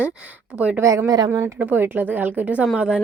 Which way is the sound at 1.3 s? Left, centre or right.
Right.